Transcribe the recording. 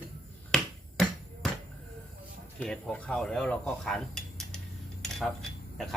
โอเคพอเข้าแล้วเราก็ขัน นะครับแต่